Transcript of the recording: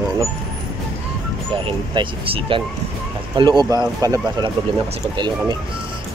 Ano, naghahintay, siksikan. At paloob, palabas, walang problema kasi konti lang kami.